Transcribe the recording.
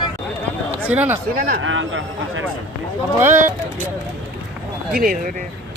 సీనన్న.